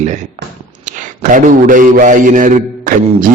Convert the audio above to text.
இல்லை. கடு உடைவாயினர் கஞ்சி.